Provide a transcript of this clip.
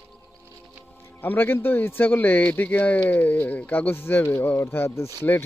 আমরা কিন্তু ইচ্ছা করলে এটিকে কাগজ হিসাবে অর্থাৎ স্লেট।